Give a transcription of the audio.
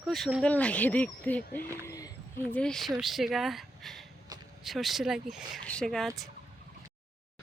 খুব সুন্দর লাগে দেখতে। এই যে সর্ষে গাছ, সর্ষে লাগে, সর্ষে গাছ।